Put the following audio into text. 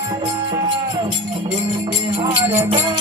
तुळसी हार.